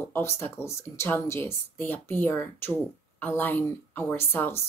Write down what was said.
Obstacles and challenges, they appear to align ourselves.